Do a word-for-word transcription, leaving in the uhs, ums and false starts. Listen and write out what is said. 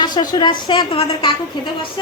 শ্বশুর আসছে, তোমাদের কাকু খেতে বসছে।